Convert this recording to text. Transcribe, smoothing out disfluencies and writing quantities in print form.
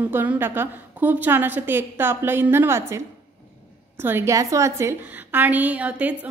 करून टाका. खूप छान असं ते एक तर आपलं इंधन वाचेल, सॉरी गॅस वाचेल आणि तेच.